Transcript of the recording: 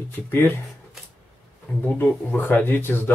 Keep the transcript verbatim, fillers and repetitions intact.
И теперь буду выходить из